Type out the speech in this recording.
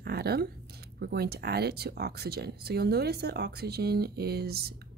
Atom. We're going to add it to oxygen. So you'll notice that oxygen is